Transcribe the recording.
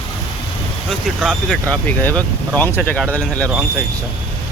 नुसती ट्राफिक आहे, ट्राफिक आहे. बघ, रॉंग साईडच्या गाड्या झाल्या, रॉंग साईडच्या.